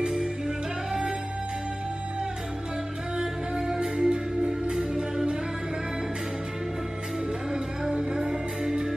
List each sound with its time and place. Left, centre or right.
3.5 s music: centre
7.9 s music: right